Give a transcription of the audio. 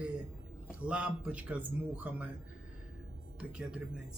Лампочка з мухами. Таке дрібниці.